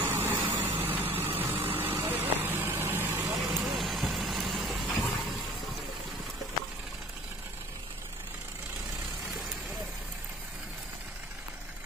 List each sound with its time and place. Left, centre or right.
0.0 s vehicle: right
3.6 s vehicle: centre